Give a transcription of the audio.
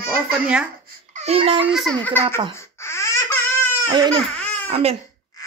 Oven ya. Ini nangis ini kenapa? Ayo ini, ambil.